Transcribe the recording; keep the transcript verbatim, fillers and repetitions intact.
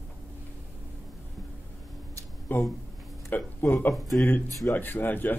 We'll, uh, we'll update it to actual address.